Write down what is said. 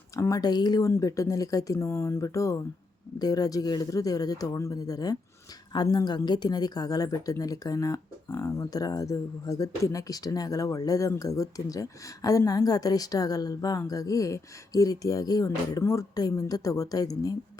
ಅಮ್ಮ ಡೈಲಿ ಒಂದು ಬೆಟ್ಟದ ನೆಲ್ಲಿಕಾಯಿ ತಿನ್ನು ಅಂದ್ಬಿಟ್ಟು ದೇವರಾಜಿಗೆ ಹೇಳಿದ್ರು. ದೇವರಾಜು ತೊಗೊಂಡು ಬಂದಿದ್ದಾರೆ. ಅದು ನಂಗೆ ಹಂಗೆ ತಿನ್ನೋದಕ್ಕಾಗಲ್ಲ ಬೆಟ್ಟದ ನೆಲ್ಲಿಕಾಯಿನ. ಒಂಥರ ಅದು ಅಗದು ತಿನ್ನೋಕೆ ಇಷ್ಟನೇ ಆಗಲ್ಲ. ಒಳ್ಳೇದು ಹಂಗೆ ಅಗದು ತಿಂದರೆ. ಆದರೆ ನನಗೆ ಆ ಥರ ಇಷ್ಟ ಆಗಲ್ಲಲ್ವ, ಹಂಗಾಗಿ ಈ ರೀತಿಯಾಗಿ ಒಂದು 2-3 ಟೈಮಿಂದ ತೊಗೋತಾ ಇದ್ದೀನಿ.